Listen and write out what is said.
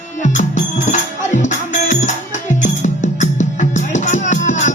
Hari.